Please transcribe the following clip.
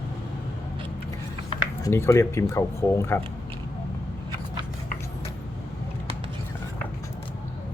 อันนี้เขาเรียกพิมพ์เข่าโค้งครับ